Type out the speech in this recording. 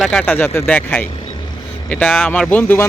এলাকাটা যাতে দেখাই। এটা আমার বন্ধু।